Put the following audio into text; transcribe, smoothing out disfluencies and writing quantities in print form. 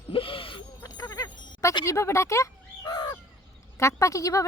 পাখি কিভাবে ডাকে? কাক পাখি কিভাবে?